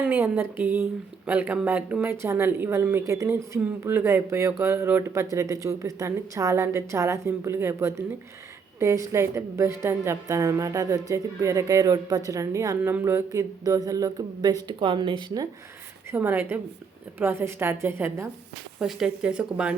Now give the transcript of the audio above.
అండి అందరికీ welcome back to my channel. ఇవాళ మీకైతే నేను సింపుల్గా అయిపోయి ఒక రోటి పచ్చడి అయితే చూపిస్తాను. చాలా అంటే చాలా సింపుల్గా అయిపోతుంది, టేస్ట్లో అయితే బెస్ట్ అని చెప్తాను అనమాట. అది వచ్చేసి బీరకాయ రోటి పచ్చడి అండి. అన్నంలోకి దోశల్లోకి best combination. So మనమైతే ప్రాసెస్ స్టార్ట్ చేసేద్దాం. ఫస్ట్ వచ్చేసి ఒక బాండి.